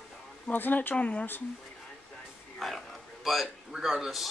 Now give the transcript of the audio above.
Wasn't it John Morrison? I don't know. But regardless,